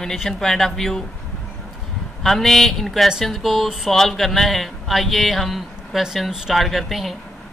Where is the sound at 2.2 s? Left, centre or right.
Centre.